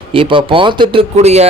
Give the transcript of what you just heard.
இப்போ பார்த்துட்டு இருக்கக்கூடிய.